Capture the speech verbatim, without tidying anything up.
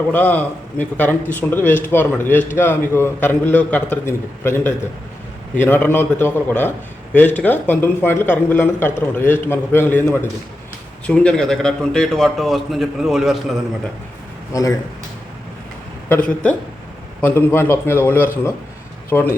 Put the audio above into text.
కూడా మీకు కరెంట్ తీసుకుంటుంది. వేస్ట్ పవర్ అన్నమాట. వేస్ట్గా మీకు కరెంట్ బిల్లు కడతారు దీనికి. ప్రజెంట్ అయితే మీకు ఇన్వర్టర్ ఉన్న వాళ్ళు ప్రతి ఒక్కరు కూడా వేస్ట్గా పంతొమ్మిది పాయింట్లు కరెంట్ బిల్ అనేది కడతారు అనమాట. వేస్ట్, మనకు ఉపయోగం లేని మాట. ఇది చూపించాను కదా, ఇక్కడ twenty eight what వస్తుందని చెప్పినది ఓల్డ్ వెర్షన్ అదనమాట. అలాగే ఇక్కడ చూస్తే పంతొమ్మిది పాయింట్లు వస్తుంది కదా ఓల్డ్ వెర్షన్లో, చూడండి.